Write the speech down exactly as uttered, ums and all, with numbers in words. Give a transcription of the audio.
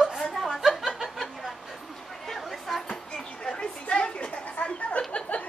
I know, I said that when you like, I gives you the creepies looking at I know.